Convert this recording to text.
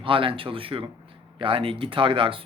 Halen çalışıyorum. Yani gitar dersi.